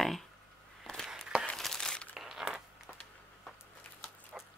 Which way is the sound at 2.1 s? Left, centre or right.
Centre.